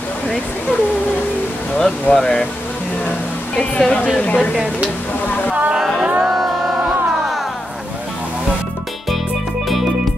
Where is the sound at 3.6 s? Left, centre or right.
Left.